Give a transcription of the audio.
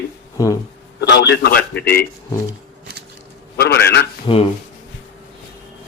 लावलीच ना बातमी ते. बरोबर आहे ना? हम्म.